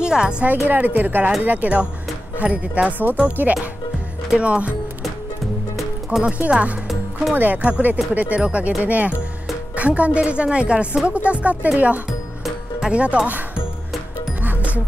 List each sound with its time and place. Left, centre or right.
0.0 s speech: centre
0.7 s speech: right
6.0 s speech: centre
6.5 s speech: right
12.1 s music: centre
12.9 s speech: centre
14.4 s music: right